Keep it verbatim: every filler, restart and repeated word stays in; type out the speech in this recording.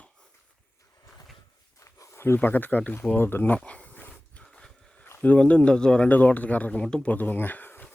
இது பக்கத்து காட்டுக்கு போகுது இன்னும். இது வந்து இந்த ரெண்டு தோட்டத்துக்காரருக்கு மட்டும் பொதுவுங்க.